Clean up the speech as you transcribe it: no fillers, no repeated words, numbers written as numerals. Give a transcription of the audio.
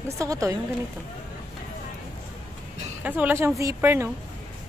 Gusto ko to, yung ganito. Kaso wala siyang zipper, no?